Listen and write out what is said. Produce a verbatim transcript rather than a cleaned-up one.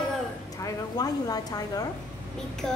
Tiger. Why you like tiger? Because.